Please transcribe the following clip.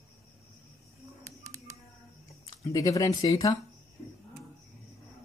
देखिए फ्रेंड्स यही था।